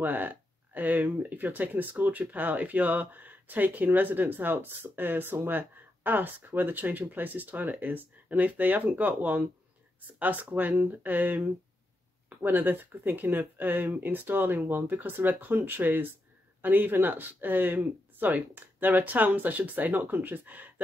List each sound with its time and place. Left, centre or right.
0.0 s speech: right